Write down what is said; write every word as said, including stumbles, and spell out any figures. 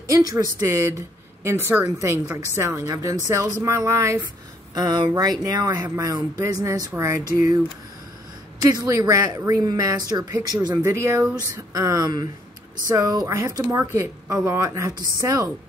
Interested in certain things like selling. I've done sales in my life. Uh, right now I have my own business where I do digitally remaster pictures and videos. Um, so I have to market a lot and I have to sell.